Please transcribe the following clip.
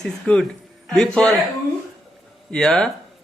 Is good. Before. Yeah.